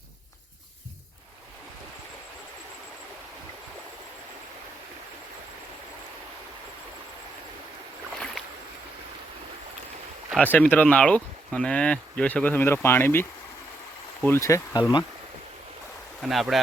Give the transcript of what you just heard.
આ છે મિત્રો નાળું અને જોઈ શકો છો મિત્રો, પાણી બી ફૂલ છે હાલમાં. અને આપણે.